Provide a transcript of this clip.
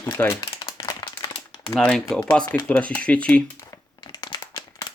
Tutaj na rękę opaskę, która się świeci.